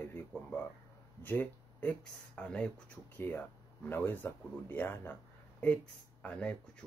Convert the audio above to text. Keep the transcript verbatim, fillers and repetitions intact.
Hivi kwamba je, ex anayekuchukia mnaweza kurudiana? Ex anayekuchukia.